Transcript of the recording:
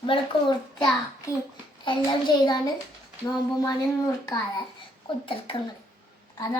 ഇവിടൊക്കെ വൃത്തിയാക്കി എല്ലാം ചെയ്താണ് നോമ്പ് മണി നുറുക്കാതെ കുത്തിർക്കുന്നത്. അതാണ്.